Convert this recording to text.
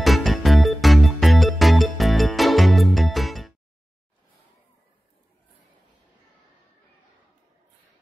(no speech)